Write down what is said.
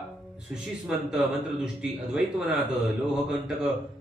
सुशिस्मंत मंत्रदृष्टी अद्वैतवनात लोहकंटक.